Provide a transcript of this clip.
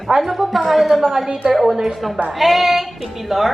Ano po pangalan ng mga later owners ng bahay? Eh, si Pilar.